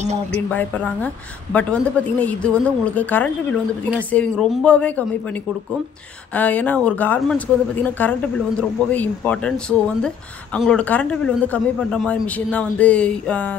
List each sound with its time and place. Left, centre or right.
0.0 s speech: right
0.5 s a woman's voice: centre